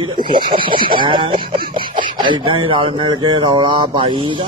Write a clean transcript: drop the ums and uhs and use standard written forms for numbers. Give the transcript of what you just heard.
ہیں، ایداں ای رل مل کے رولا پائی دا۔